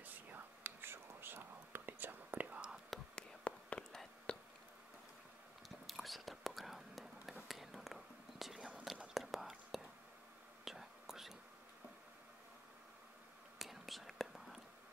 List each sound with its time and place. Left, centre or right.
0.0 s whispering: right
2.5 s whispering: centre
3.2 s a sound: centre
5.9 s whispering: centre
8.5 s whispering: right
9.1 s whispering: centre
13.6 s whispering: centre